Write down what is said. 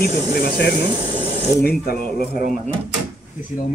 Que le va a hacer, ¿no? Aumenta los aromas, ¿no?